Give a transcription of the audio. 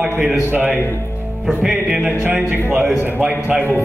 Likely to say, prepare dinner, change your clothes and wait table.